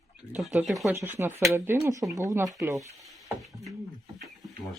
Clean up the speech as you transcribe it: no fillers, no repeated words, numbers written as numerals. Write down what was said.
Тобто ти хочеш на середину, щоб був нахльост. Може.